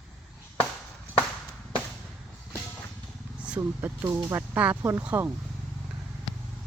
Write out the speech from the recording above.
ซุ้มประตูวัดป่าโพนข้อง